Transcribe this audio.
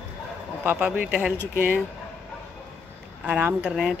और पापा भी टहल चुके हैं, आराम कर रहे हैं।